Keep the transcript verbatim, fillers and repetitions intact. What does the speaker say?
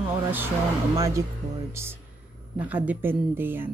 Orasyon o magic words, nakadepende yan.